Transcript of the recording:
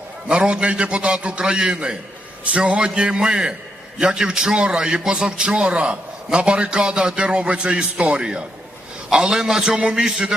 Народний депутат України. Сьогодні ми, як і вчора, і позавчора, на барикадах, де робиться історія. Але на цьому місці, де